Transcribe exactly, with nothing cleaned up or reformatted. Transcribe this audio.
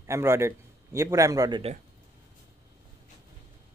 Embroidered, ये पूरा embroidered है।